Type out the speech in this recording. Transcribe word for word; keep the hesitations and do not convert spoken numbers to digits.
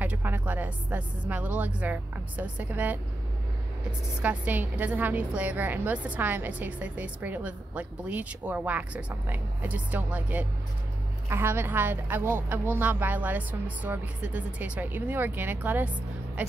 Hydroponic lettuce. This is my little excerpt. I'm so sick of it. It's disgusting. It doesn't have any flavor, and most of the time it tastes like they sprayed it with like bleach or wax or something. I just don't like it. I haven't had, I won't, I will not buy lettuce from the store because it doesn't taste right. Even the organic lettuce, I